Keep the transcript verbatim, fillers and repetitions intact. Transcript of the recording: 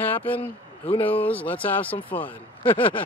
Happen? Who knows? Let's have some fun.